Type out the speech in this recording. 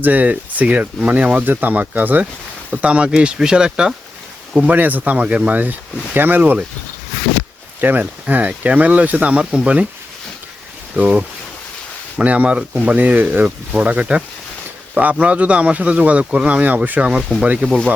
যে সিগারেট মানে আমার যে তামাক আছে, তো তামাকে স্পেশাল একটা কোম্পানি আছে তামাকের, মানে ক্যামেল বলে, ক্যামেল, হ্যাঁ ক্যামেল হচ্ছে তো আমার কোম্পানি। তো মানে আমার কোম্পানির প্রোডাক্ট এটা। তো আপনারা যদি আমার সাথে যোগাযোগ করেন, আমি অবশ্যই আমার কোম্পানিকে বলবো।